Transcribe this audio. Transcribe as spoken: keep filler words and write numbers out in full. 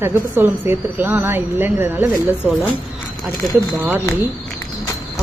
சிகப்பு சோளம் சேர்த்துருக்கலாம், ஆனால் இல்லைங்கிறதுனால வெள்ளை சோளம். அடுத்தது பார்லி.